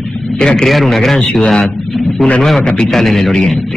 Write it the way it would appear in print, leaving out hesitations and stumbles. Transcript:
era crear una gran ciudad, una nueva capital en el Oriente.